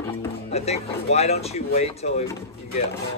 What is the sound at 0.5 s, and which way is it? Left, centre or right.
Speech, centre.